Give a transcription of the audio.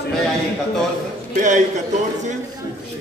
PAI 14. PAI 14.